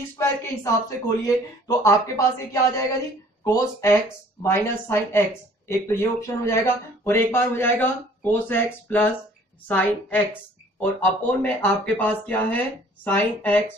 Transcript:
Square के हिसाब से खोलिए तो आपके पास ये क्या आ जाएगा जी, cos x minus sin x, एक तो ये ऑप्शन हो जाएगा और एक बार हो जाएगा cos x plus sin x, और अपॉन में आपके पास क्या है sin x।